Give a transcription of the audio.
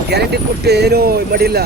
Guarantee ಕೊಟ್ಟು ಏನೂ ಮಾಡಿಲ್ಲ.